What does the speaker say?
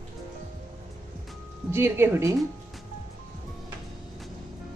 ಜೀರಿಗೆ ಹುಡಿ.